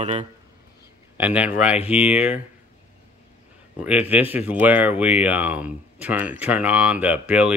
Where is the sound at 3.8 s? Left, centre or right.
Centre.